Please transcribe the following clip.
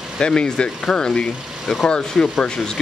That means that currently the car's fuel pressure is